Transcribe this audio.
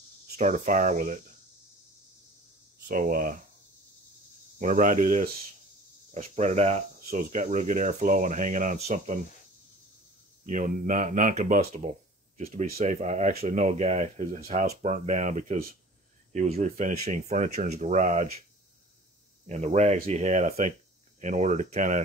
start a fire with it. So whenever I do this, I spread it out so it's got real good airflow and hanging on something, you know, not noncombustible, just to be safe. I actually know a guy, his house burnt down because he was refinishing furniture in his garage, and the rags he had, I think, in order to kind of